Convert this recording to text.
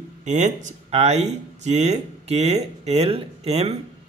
H I J K L M।